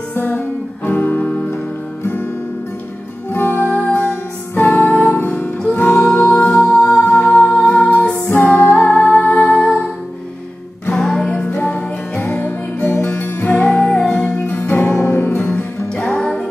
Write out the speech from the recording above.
Somehow. One step closer. I have died every day waiting for you, darling.